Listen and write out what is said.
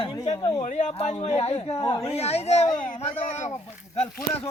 એમ કે હોળી આપવાની હોય એટલે. હોળી આવી જાય. અમારે તો ગલફુના.